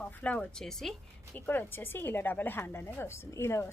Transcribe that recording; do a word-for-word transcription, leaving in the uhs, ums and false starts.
పఫ్లా వచ్చేసి ఇక్కడ వచ్చేసి ఇలా డబల్ హ్యాండ్ అనేది వస్తుంది. ఇలా.